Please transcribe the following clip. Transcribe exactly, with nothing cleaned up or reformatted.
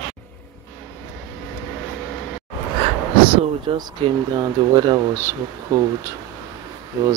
So we just came down. The weather was so cold. It was.